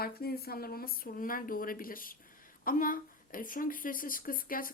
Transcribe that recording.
Farklı insanlar olması sorunlar doğurabilir. Ama şu anki süreçte açıkçası gerçekten.